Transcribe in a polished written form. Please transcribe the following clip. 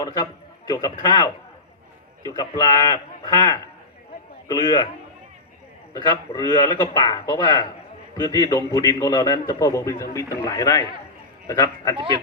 นะครับ เกี่ยวกับข้าว เกี่ยวกับปลาผ้า เกลือ นะครับ เรือแล้วก็ป่า เพราะว่าพื้นที่ดงภูดินของเรานั้นเฉพาะดงภูดินมีตั้งหลายไร่ นะครับอาจจะเป็น